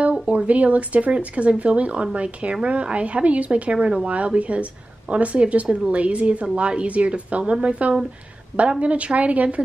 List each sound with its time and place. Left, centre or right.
0.3 s speech: right